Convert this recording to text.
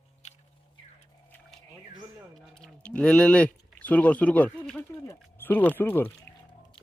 লে লে লে, শুরু কর, শুরু কর, শুরু কর, শুরু কর।